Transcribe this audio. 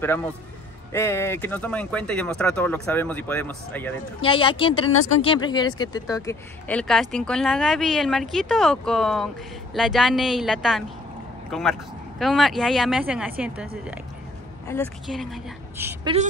Esperamos que nos tomen en cuenta y demostrar todo lo que sabemos y podemos ahí adentro. Ya, aquí entre nos, ¿con quién prefieres que te toque el casting? ¿Con la Gaby y el Marquito o con la Jane y la Tami? Con Marcos. Ya me hacen así, entonces, ya, a los que quieren allá. Shh, pero es